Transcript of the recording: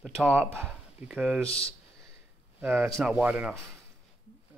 the top because it's not wide enough.